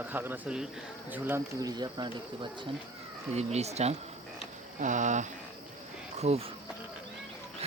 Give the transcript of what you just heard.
খাগড়াছড়ির ঝুলন্ত ব্রিজে আপনারা দেখতে পাচ্ছেন এই যে ব্রিজটা খুব।